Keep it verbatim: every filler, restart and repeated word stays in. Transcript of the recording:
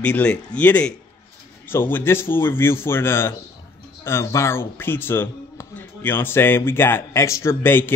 Be lit. Get it. So with this food review for the uh, viral pizza, you know what I'm saying? We got extra bacon.